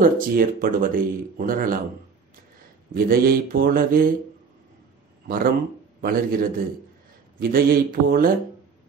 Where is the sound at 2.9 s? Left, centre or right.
Right.